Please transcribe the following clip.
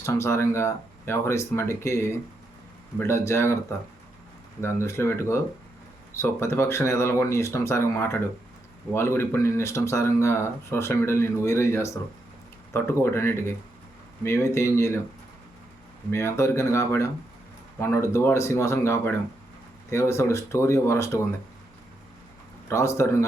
ఇష్టానుసారంగా వ్యవహరిస్తే మటుకి బిడ్డ జాగ్రత్త, దాన్ని దృష్టిలో పెట్టుకో. సో ప్రతిపక్ష నేతలు కూడా నీ ఇష్టానుసారంగా మాట్లాడు, వాళ్ళు కూడా ఇప్పుడు నిన్ను ఇష్టానుసారంగా సోషల్ మీడియాలో నిన్ను వైరల్ చేస్తారు. తట్టుకోవటన్నిటికీ మేమైతే ఏం చేయలేం. మేము ఎంతవరకైనా కాపాడాం. మొన్నటి దువ్వాడ శ్రీనివాసన్ కాపాడాం. తీవ్రస్థాయి స్టోరీ వరస్ట్గా ఉంది. రాజ్ తరుణ్.